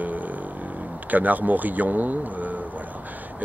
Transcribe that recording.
canard morillon, voilà.